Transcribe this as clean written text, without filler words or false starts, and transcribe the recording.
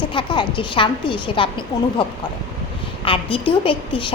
থাকার যে শান্তি সেটা আপনি অনুভব করেন। আর দ্বিতীয় ব্যক্তির।